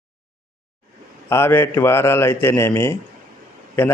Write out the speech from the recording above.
ఆవేటి వారాలైతేనేమి.